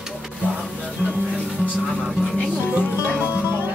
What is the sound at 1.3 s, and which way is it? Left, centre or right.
Music, centre.